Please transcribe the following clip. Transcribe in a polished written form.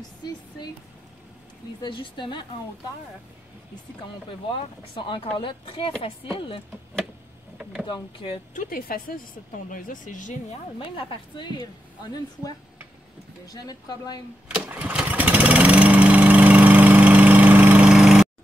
Aussi, c'est les ajustements en hauteur. Ici, comme on peut voir, qui sont encore là très faciles. Donc, tout est facile sur cette tondeuse-là, c'est génial. Même la partir en une fois, il n'y a jamais de problème.